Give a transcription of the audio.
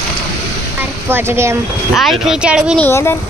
पहुंच गए हम। आज कीचड़ भी नहीं है इधर।